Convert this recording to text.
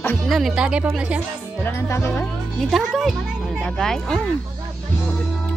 No, nitagay pa na siya. Wala nang tagay ba? Nitagay. Wala tagay? Oh.